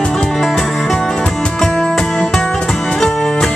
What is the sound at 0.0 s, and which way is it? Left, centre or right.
Music, centre.